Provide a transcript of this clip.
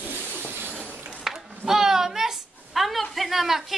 Oh, miss, I'm not putting that in my